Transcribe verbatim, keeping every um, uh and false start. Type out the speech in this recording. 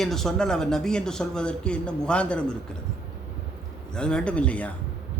என்று சொன்னால் அவர் நபி என்று சொல்வதற்கு என்ன முகாந்திரம் இருக்கிறது? அது வேண்டும் இல்லையா?